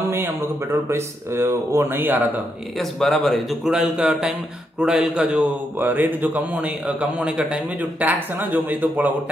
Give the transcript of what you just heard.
में हम लोग का पेट्रोल प्राइस वो नहीं आ रहा था। यस बराबर है। जो क्रूड ऑयल का time, crude oil का जो रेट जो कम होने का टाइम में जो टैक्स है ना, जो मैं तो बोला वो।